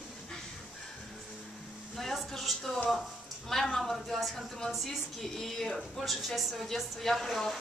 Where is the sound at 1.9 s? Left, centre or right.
Centre.